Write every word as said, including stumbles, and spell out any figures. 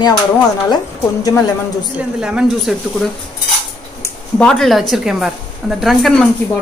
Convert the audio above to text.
வரும், அதனால கொஞ்சமாக லெமன் ஜூஸ். இந்த லெமன் ஜூஸ் எடுத்து கொடு. பாட்டிலில் வச்சுருக்கேன் பார், அந்த ட்ரங்கன் மங்கி பாட்டில்.